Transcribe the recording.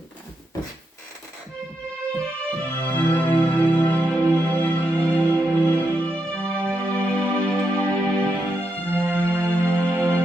(no speech)